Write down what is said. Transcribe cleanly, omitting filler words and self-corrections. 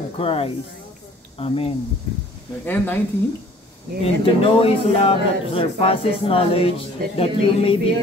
Christ. Amen. And 19. And to know His love that surpasses knowledge, that you may be